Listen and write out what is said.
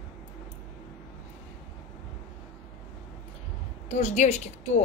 Тоже, девочки, кто